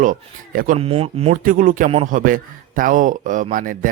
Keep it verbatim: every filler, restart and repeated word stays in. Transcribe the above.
এখন মূর্তিগুলো কেমন হবে তাও মানে।